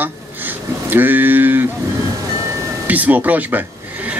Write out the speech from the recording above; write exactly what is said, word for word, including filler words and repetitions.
Yy, pismo, prośbę.